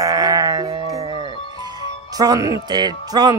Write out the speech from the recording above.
Trumpty,